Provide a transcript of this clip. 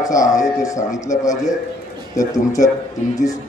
आहे ते सांगितलं पाहिजे. तर तुमची.